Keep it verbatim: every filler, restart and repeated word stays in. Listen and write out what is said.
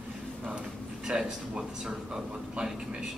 Um, the text of what the certif- of what the planning commission.